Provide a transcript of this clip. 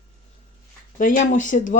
Даємо ще два.